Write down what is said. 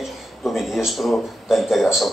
Do ministro da Integração.